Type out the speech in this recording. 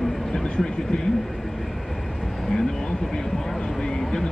Demonstration team. And they'll also be a part of the